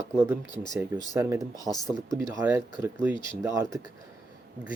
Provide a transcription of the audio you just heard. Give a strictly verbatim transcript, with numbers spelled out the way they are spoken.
Sakladım, kimseye göstermedim. Hastalıklı bir hayal kırıklığı içinde artık.